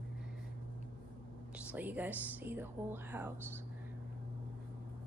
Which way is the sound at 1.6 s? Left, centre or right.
Centre.